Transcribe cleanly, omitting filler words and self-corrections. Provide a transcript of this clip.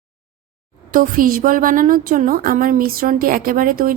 তো ফিশবল বানানোর জন্য আমার মিশ্রণটি একেবারে তৈরি।